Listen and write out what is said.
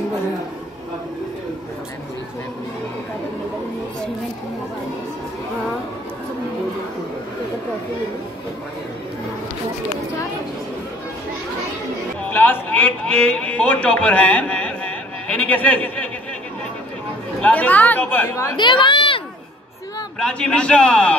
Class 8 के 4 topper हैं। Any guesses? Class 8 4 topper Devang, Prachi Mishra.